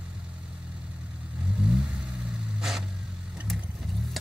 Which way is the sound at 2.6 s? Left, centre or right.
Centre.